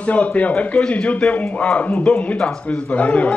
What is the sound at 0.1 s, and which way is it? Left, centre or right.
A man's voice, left.